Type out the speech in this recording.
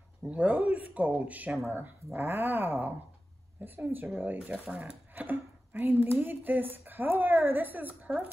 Rose gold shimmer. Wow. This one's really different. I need this color. This is perfect.